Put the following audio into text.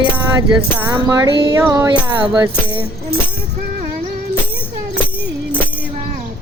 આજ સામળિયો આવશે. માખણ મિસરી મેવા.